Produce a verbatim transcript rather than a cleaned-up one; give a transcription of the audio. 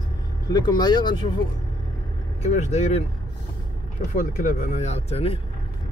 خليكم معايا غنشوفوا كيفاش دايرين. شوفوا هاد الكلاب هنايا عاوتاني.